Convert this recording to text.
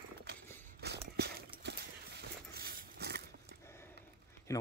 You know.